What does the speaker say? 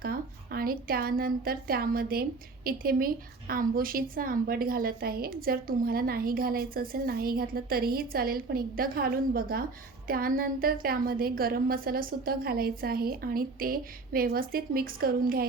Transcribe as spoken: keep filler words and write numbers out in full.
का आणि त्यानंतर त्यामध्ये इथे मी आंबोशीचं आंबट घालत आहे. जर तुम्हाला नाही घालायचं असेल, नाही घातलं तरीही चालेल, पण एकदा घालून बघा. त्यानंतर त्यामध्ये गरम मसालासुद्धा घालायचा आहे आणि ते व्यवस्थित मिक्स करून घ्यायचं.